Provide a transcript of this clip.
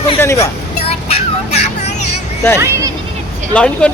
কোনটা নিবা? তাই লরেন কোনটা?